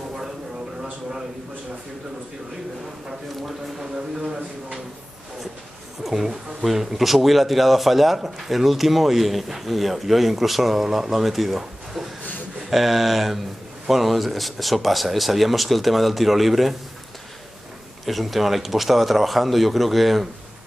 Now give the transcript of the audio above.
Pero lo que no ha sobrado al equipo es el acierto en los tiros libres, ¿no? El partido muerto ahí con David, así con Will. Incluso Will ha tirado a fallar el último y hoy incluso lo ha metido. Bueno, eso pasa, ¿eh? Sabíamos que el tema del tiro libre es un tema, el equipo estaba trabajando, yo creo que